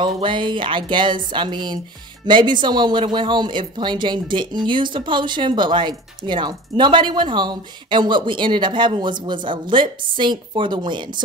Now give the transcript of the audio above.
Way, I guess. I mean, maybe someone would have went home if Plane Jane didn't use the potion, but like, you know, nobody went home. And what we ended up having was a lip sync for the win.